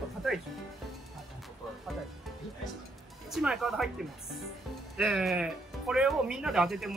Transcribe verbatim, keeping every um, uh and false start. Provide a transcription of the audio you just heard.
硬いでしょ。硬い。いちまいカード入ってます。えー、これをみんなで当てても。